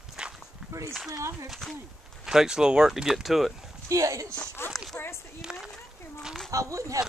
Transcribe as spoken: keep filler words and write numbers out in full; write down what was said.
Prettiest thing I've ever seen. Takes a little work to get to it. Yeah, it's, I'm impressed that you made it up here, Mom. I wouldn't have.